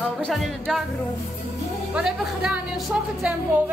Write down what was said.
Oh, we zijn in de darkroom. Wat hebben we gedaan in de sokkentempel?